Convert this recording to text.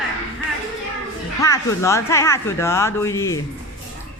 5 จุดเหรอ ใช่5 จุดเหรอ ดูดี